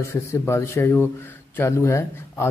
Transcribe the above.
फिर से बारिश है जो चालू है।